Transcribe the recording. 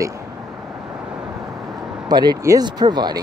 But it is providing.